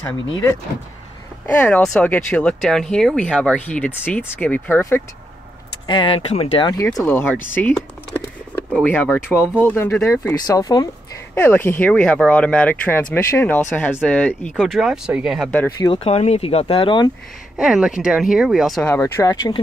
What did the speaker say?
Time you need it. And also I'll get you a look down here. We have our heated seats, gonna be perfect. And coming down here, it's a little hard to see, but we have our 12 volt under there for your cell phone. And looking here, we have our automatic transmission. It also has the EcoDrive, so you're gonna have better fuel economy if you got that on. And looking down here, we also have our traction control.